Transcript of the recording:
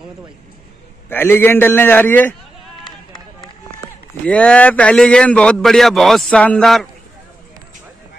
पहली गेंद डलने जा रही है। ये पहली गेंद बहुत बढ़िया, बहुत शानदार।